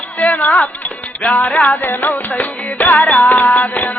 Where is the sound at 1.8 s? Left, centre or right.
Left.